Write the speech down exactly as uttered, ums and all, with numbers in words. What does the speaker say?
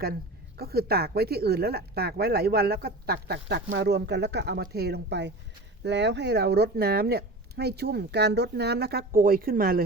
กัน ก็คือตากไว้ที่อื่นแล้วล่ะตากไว้หลายวันแล้วก็ตักตักตักมารวมกันแล้วก็เอามาเทลงไป แล้วให้เรารดน้ำเนี่ยให้ชุ่มการรดน้ำนะคะ โกยขึ้นมาเลย